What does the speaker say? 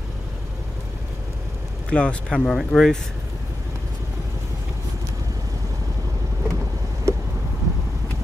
Glass panoramic roof.